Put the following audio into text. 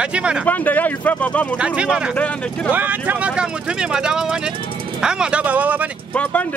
Uban da ya haife baba mu duru mu ɗaya ne kina. Wa ta maka mutumi Mada wawa ne? Ai Mada ba wawa bane. Baban da.